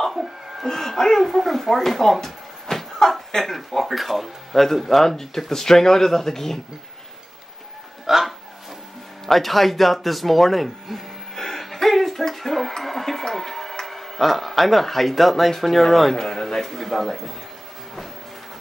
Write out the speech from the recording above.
I didn't fucking fart, you cunt. I didn't fart, cunt. And you took the string out of that again. Ah. I tied that this morning. I just picked it up. My fault. I'm gonna hide that knife when you're around. Like, bad like me.